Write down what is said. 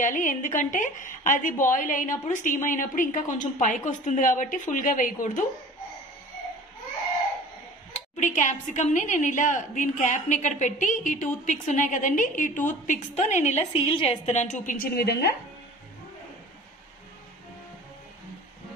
ఎందుకంటే అది బాయిల్ అయినప్పుడు, స్టీమ్ అయినప్పుడు ఇంకా కొంచెం పైకి వస్తుంది కాబట్టి ఫుల్గా వేయకూడదు. ఇప్పుడు ఈ క్యాప్సికమ్ని నేను ఇలా దీని క్యాప్ని ఇక్కడ పెట్టి ఈ టూత్ పిక్స్ ఉన్నాయి కదండి, ఈ టూత్ పిక్స్తో నేను ఇలా సీల్ చేస్తున్నాను చూపించిన విధంగా.